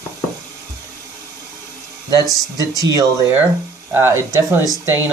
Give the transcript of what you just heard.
That's the teal there. It definitely stained.